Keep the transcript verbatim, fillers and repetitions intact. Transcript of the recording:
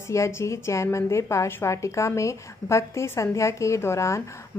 सिया जी जैन मंदिर पार्श्ववाटिका में भक्ति संध्या के दौरान।